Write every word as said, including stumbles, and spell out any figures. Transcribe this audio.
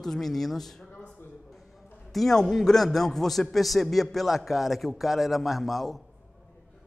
Outros meninos? Tinha algum grandão que você percebia pela cara que o cara era mais mal?